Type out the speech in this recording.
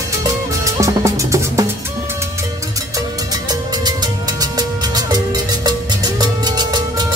(no speech)